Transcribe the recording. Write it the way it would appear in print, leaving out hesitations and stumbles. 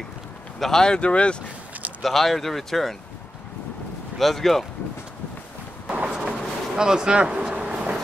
The higher the risk, the higher the return. Let's go. Hello, sir.